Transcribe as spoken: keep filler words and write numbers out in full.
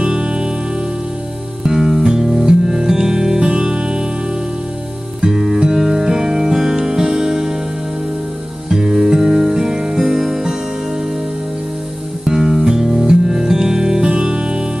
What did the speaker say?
(no speech)